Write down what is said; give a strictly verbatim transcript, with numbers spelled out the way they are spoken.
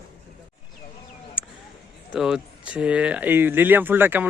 তো হচ্ছে এই লিলিয়াম ফুলটা কেমন?